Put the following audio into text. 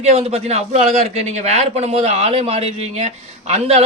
வந்து பார்த்தீங்கன்னா அவ்வளோ அழகாக இருக்குது. நீங்கள் வேர் பண்ணும்போது ஆளே மாறிடுவீங்க அந்த அளவுக்கு.